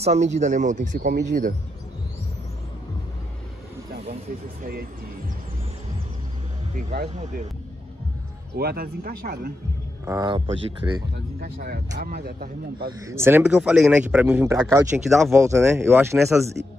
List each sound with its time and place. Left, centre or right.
0.0 s speech: right
6.9 s speech: right
8.5 s speech: right
10.0 s speech: centre
11.3 s speech: right
13.0 s a man's voice: centre